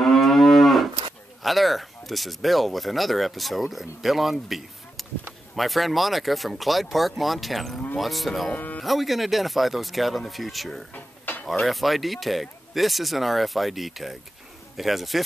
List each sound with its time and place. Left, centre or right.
0.0 s moo: centre
1.4 s speech: centre
10.9 s cutlery: left
11.4 s speech: centre